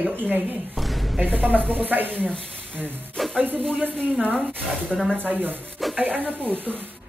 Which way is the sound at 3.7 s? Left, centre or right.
Right.